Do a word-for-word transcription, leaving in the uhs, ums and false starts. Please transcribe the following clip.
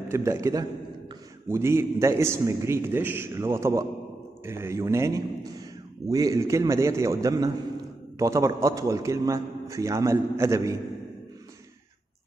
بتبدأ كده، ودي ده اسم Greek dish اللي هو طبق آه، يوناني. والكلمة ديت هي قدامنا تعتبر أطول كلمة في عمل أدبي.